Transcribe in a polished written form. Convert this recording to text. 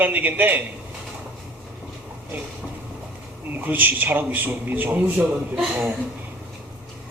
얘기인데, 그렇지, 잘하고 있어, 민서. 너무 시원한데. 어.